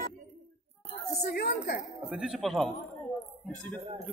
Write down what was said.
Совенка? Отойдите, пожалуйста. И себе.